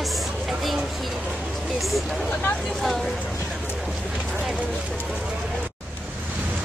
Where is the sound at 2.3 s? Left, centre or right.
Left.